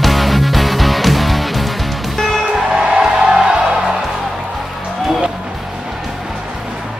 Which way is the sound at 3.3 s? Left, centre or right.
Centre.